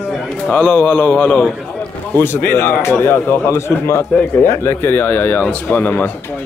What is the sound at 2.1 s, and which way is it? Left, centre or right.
Speech, left.